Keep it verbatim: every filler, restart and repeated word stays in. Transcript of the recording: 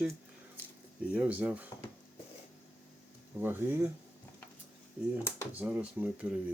І я взяв ваги, і зараз ми перевіримо.